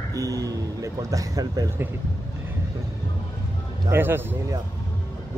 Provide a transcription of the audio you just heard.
Y le cortaría el pelo. Claro, Eso es. Familia.